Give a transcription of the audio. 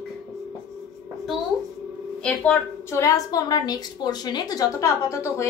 2। এরপর চলে আসবো আমরা নেক্সট পোর্শনে। তো যতটা আপাতত হয়ে